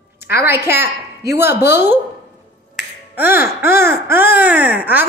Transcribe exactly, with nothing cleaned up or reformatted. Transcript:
All right, Cap. You up, boo? Uh, uh, uh. All